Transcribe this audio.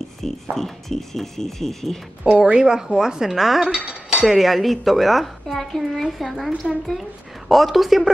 Sí. Ori bajó a cenar cerealito, ¿verdad? Yeah, can I show them something? Oh, tú siempre.